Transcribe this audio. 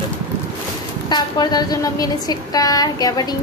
তারপর তার জন্য আমি এনেছি একটা গ্যাবার্ডিং।